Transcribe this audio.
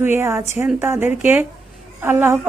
শুয়ে আছেন তাদেরকে আল্লাহ।